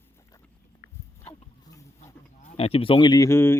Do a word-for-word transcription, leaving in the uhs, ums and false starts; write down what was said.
อ่าจุดประสงค์อีหลีคือ